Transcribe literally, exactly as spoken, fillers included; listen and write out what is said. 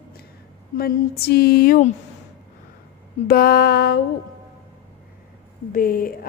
Mencium. Bau. B.